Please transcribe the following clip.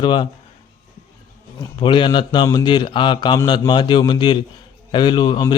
કરવા. ભોળિયાનાથના મંદિર, આ કામનાથ મહાદેવ મંદિર આવેલું.